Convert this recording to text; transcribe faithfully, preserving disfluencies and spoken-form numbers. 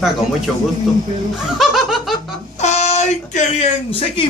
Con mucho gusto. ¡Ay, qué bien! Seguimos.